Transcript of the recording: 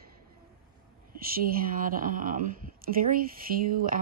She had very few